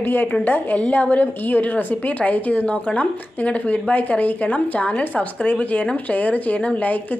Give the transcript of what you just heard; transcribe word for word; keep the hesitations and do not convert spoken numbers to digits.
റെഡിയായിട്ടുണ്ട്. എല്ലാവരും ഈ ഒരു റെസിപ്പി ട്രൈ ചെയ്ത് നോക്കണം. നിങ്ങളുടെ ഫീഡ്ബാക്ക് അറിയിക്കണം. ചാനൽ സബ്സ്ക്രൈബ് ചെയ്യണം, ഷെയർ ചെയ്യണം, ലൈക്ക്.